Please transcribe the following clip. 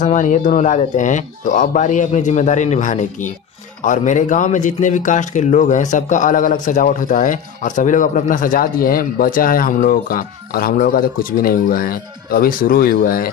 सामान ये दोनों ला देते हैं। तो अब बारी है अपनी जिम्मेदारी निभाने की। और मेरे गांव में जितने भी कास्ट के लोग हैं सबका अलग अलग सजावट होता है और सभी लोग अपना अपना सजा दिए हैं। बचा है हम लोगों का, और हम लोगों का तो कुछ भी नहीं हुआ है, तो अभी शुरू ही हुआ है।